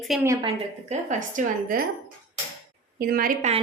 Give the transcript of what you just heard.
சேமியா பண்ணுறதுக்கு ஃபஸ்ட்டு வந்து இது மாதிரி பேன்.